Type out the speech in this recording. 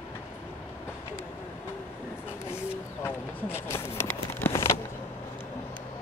我们现在在这里。